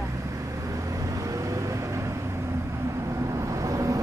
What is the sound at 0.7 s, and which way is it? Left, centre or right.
Vehicle, right.